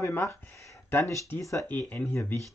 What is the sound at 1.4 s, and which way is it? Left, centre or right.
Speech, left.